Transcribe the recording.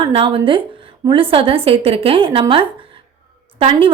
நான் வந்து முழுசாக தான் சேர்த்துருக்கேன். நம்ம தண்ணி.